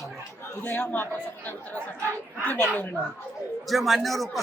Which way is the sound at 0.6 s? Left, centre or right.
Left.